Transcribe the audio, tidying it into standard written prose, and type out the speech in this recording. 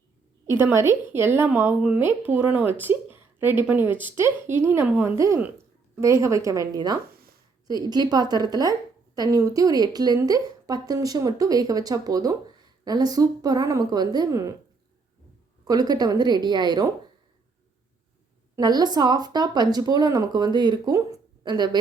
இதை மாதிரி எல்லா மாவுமே பூரணம் வச்சு ரெடி பண்ணி வச்சுட்டு இனி நம்ம வந்து வேக வைக்க வேண்டியதான். ஸோ இட்லி பாத்திரத்தில் தண்ணி ஊற்றி ஒரு 8லேருந்து 10 நிமிஷம் மட்டும் வேக வச்சா போதும். நல்லா சூப்பராக நமக்கு வந்து கொழுக்கட்டை வந்து ரெடி ஆயிரும். நல்லா சாஃப்டாக பஞ்சு போல் நமக்கு வந்து இருக்கும். அந்த.